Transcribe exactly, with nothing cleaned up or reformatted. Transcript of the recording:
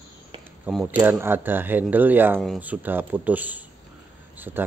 Kemudian ada handle yang sudah putus. Sedang.